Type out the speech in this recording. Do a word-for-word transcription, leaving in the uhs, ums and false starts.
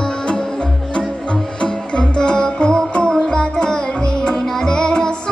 Cântă cucul, bată-l vina de.